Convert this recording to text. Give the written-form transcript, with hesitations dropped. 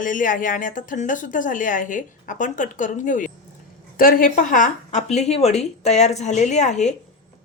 आलेली आहे आणि आता थंडसुद्धा झाली आहे. आपण कट करून घेऊया. तर हे पहा, आपली ही वडी तयार झालेली आहे.